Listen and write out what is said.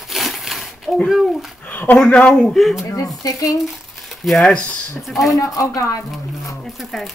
Oh no. Oh no. Is it sticking? Yes. It's okay. Oh no. Oh God. Oh no. It's okay.